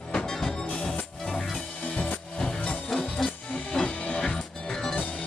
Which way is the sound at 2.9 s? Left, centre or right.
Centre.